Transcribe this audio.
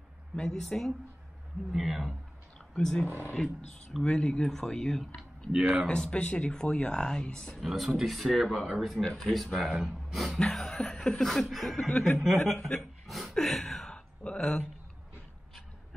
Medicine? Yeah. Because it's really good for you. Yeah. Especially for your eyes. Yeah, that's what they say about everything that tastes bad. Well.